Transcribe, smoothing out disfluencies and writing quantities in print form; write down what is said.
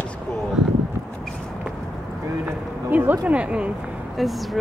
Is cool. Good He's looking at me. This is really.